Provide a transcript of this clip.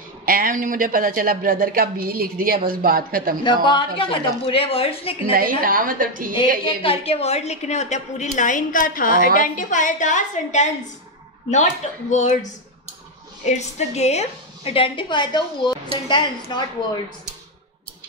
M नहीं मुझे पता चला, ब्रदर का बी लिख दिया, बस बात खत्म। ना, बात क्या खत्म, पूरे वर्ड्स लिखने। नहीं ना, मतलब ठीक है। एक एक करके वर्ड लिखने होते हैं, पूरी लाइन का था। Identify the sentence, not words. It's the game, identify the word, sentence, not words.